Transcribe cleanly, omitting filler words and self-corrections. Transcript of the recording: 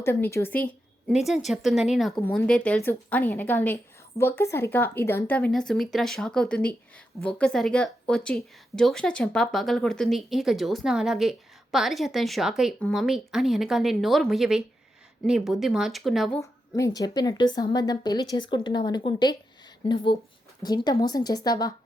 గౌతమ్ని చూసి నిజం చెప్తుందని నాకు ముందే తెలుసు అని అనగానే ఒక్కసారిగా ఇదంతా విన్న సుమిత్ర షాక్ అవుతుంది. ఒక్కసారిగా వచ్చి జ్యోత్స్న చెంప పగలగొడుతుంది. ఇక జ్యోత్స్న అలాగే పారిజాతం షాక్ అయి మమ్మీ అని వెనకాలనే నోరు ముయ్యవే, నీ బుద్ధి మార్చుకున్నావు, మేం చెప్పినట్టు సంబంధం పెళ్లి చేసుకుంటున్నావు అనుకుంటే నువ్వు ఇంత మోసం చేస్తావా?